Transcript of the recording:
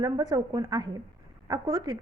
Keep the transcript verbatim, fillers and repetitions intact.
लंब चौकोन आहे. आकृतीत.